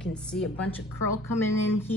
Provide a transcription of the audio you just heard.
You can see a bunch of curl coming in here.